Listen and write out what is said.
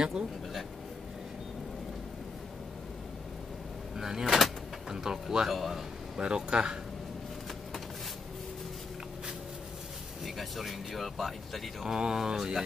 Lu. Nah, ini apa? Pentol kuah. Barokah. Ini kasur yang dijual Pak itu tadi tuh. Oh iya.